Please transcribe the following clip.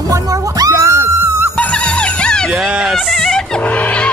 One more one. Yes! Yes!